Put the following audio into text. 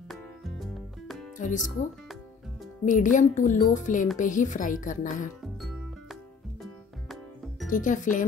और इसको medium to low flame पे ही फ्राई करना है, ठीक है। फ्लेम